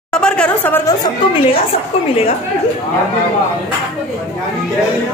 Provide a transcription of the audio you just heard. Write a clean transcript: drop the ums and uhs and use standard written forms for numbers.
सबर करो, सबर करो, सबको मिलेगा, सबको मिलेगा।